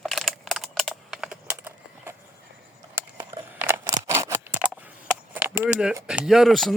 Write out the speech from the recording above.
Böyle yarısını.